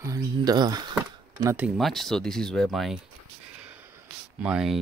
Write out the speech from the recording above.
And nothing much. So this is where my